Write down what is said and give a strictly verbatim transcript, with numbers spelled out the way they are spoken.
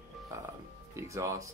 Um, the exhaust.